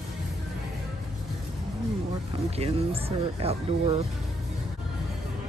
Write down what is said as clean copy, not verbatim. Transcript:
More pumpkins or outdoor.